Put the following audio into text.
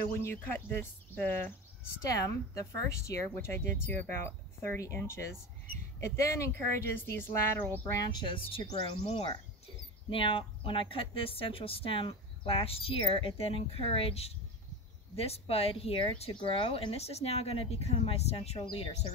When you cut the stem the first year, which I did to about 30 inches, it then encourages these lateral branches to grow more. Now, when I cut this central stem last year, it then encouraged this bud here to grow, and this is now going to become my central leader. So